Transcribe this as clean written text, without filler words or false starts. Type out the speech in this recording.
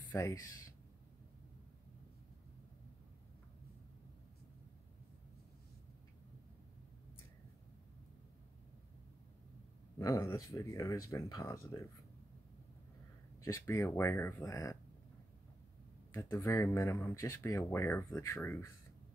Face. None of this video has been positive. Just be aware of that. At the very minimum, just be aware of the truth.